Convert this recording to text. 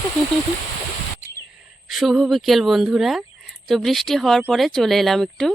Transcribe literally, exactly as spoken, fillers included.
শুভ বিকেল বন্ধুরা। তো বৃষ্টি হওয়ার পরে চলে এলাম একটু।